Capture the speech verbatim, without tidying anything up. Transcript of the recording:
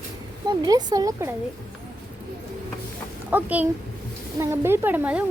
நான் அப்படிலாம் சொல்லக்கூடாது. ஓகே, நாங்கள் பில் போடும்போது.